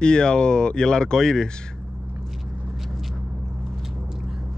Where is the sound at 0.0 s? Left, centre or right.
Left.